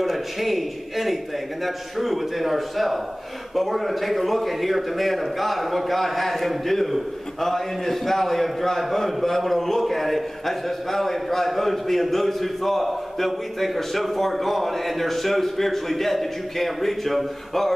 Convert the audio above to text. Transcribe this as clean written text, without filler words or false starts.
Going to change anything, and that's true within ourselves. But we're going to take a look at here at the man of God and what God had him do in this valley of dry bones. But I want to look at it as this valley of dry bones being those who thought that we think are so far gone and they're so spiritually dead that you can't reach them, or